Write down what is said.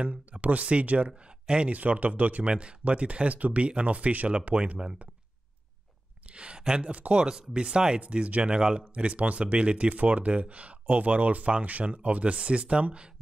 A procedure, any sort of document, but it has to be an official appointment. And of course, besides this general responsibility for the overall function of the system,